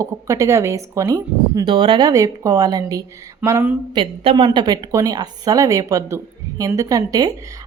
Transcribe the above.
ఒక్కొక్కటిగా వేసుకొని దోరగా వేపుకోవాలండి. మనం పెద్ద మంట పెట్టుకొని అస్సలు వేపొద్దు, ఎందుకంటే.